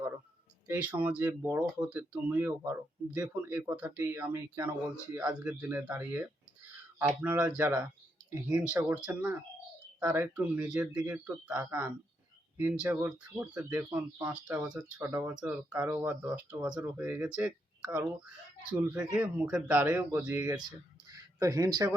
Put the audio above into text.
পারো, এই সমাজে বড় হতে তুমিও পারো। দেখুন, এই কথাটি আমি কেন বলছি আজকের দিনে দাঁড়িয়ে। আপনারা যারা হিংসা করছেন না, তারা একটু নিজের দিকে একটু তাকান। হিংসা করতে করতে দেখুন 5টা বছর, 6টা বছর, কারো বা 10টা বছর হয়ে গেছে, কারো চুল পেকে মুখে দাঁড়িয়েও গজিয়ে গেছে। তো হিংসা।